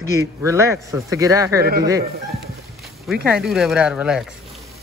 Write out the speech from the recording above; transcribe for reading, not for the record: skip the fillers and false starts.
Get relaxers to get out here to do that. We can't do that without a relaxer.